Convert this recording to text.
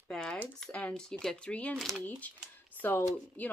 bags, and you get 3 in each. So, you